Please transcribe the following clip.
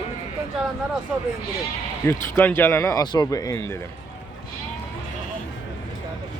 YouTube'dan gələnlərə asob endirim. YouTube'dan gələnə asobi endirim.